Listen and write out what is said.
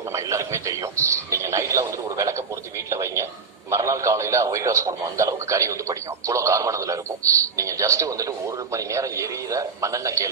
நம்ம எல்லாருக்குமே தெரியும். நீங்க நைட்ல வந்துட்டு ஒரு விளக்க பொறுத்து வீட்டுல வைங்க, மறுநாள் காலையில ஒயிட் வாஷ் பண்ணணும், அந்த அளவுக்கு கறி வந்து படிக்கும், அவ்வளவு கார்பன் அதுல இருக்கும். நீங்க ஜஸ்ட் வந்துட்டு ஒரு மணி நேரம் எரியிற மண்ணெண்ணெய்.